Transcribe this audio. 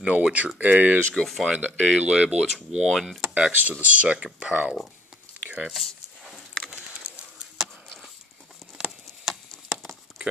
Know what your A is, go find the A label. It's 1x to the second power. Okay.